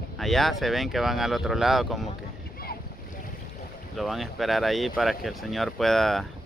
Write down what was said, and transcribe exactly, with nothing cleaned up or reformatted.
Allá se ven que van al otro lado, como que lo van a esperar ahí para que el señor pueda.